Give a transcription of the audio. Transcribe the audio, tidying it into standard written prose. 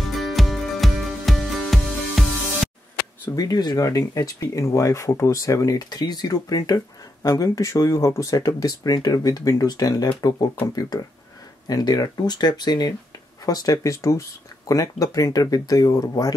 So video is regarding HP Envy Photo 7830 printer. I'm going to show you how to set up this printer with Windows 10 laptop or computer. And there are two steps in it. First step is to connect the printer with your wireless.